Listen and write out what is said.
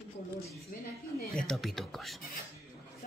Colores. Ven aquí, nena. Estos pitucos.